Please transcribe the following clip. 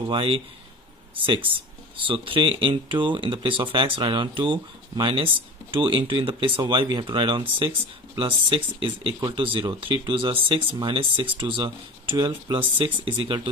Y 6. So 3 into, in the place of x write on 2 minus 2 into, in the place of y we have to write on 6 plus 6 is equal to 0. 3 2s are 6 minus 6 2s are 12 plus 6 is equal to